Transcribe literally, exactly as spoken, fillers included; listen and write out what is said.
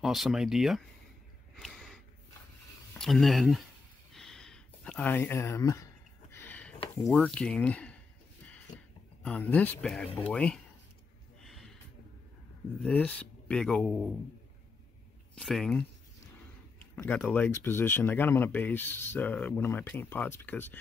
Awesome idea. And then I am working on this bad boy, this big old thing. I got the legs positioned. I got them on a base, uh, one of my paint pots, because